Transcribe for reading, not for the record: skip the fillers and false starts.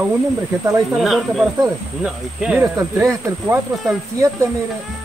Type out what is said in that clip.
Un hombre, ¿qué tal ahí está la suerte para ustedes? No, ¿y qué? Mire, hasta el 3, hasta el 4, hasta el 7, mire.